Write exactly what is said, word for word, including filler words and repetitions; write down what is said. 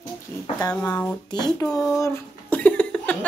Kita mau tidur.